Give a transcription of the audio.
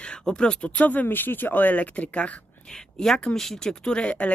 Po prostu, co wy myślicie o elektrykach? Jak myślicie, które